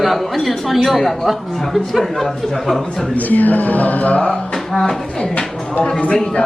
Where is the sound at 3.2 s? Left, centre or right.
Left.